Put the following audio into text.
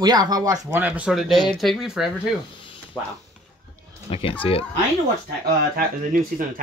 Well, yeah, if I watched one episode a day, it'd take me forever, too. Wow. I can't see it. I need to watch the new season of